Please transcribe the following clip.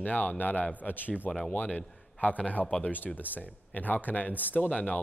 Now that I've achieved what I wanted, how can I help others do the same? And how can I instill that knowledge?